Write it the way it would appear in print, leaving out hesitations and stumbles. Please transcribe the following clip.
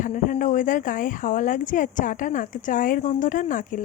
ঠান্ডা ঠান্ডা ওয়েদার, গায়ে হাওয়া লাগছে, আর চাটা না, চায়ের গন্ধটা নাকে।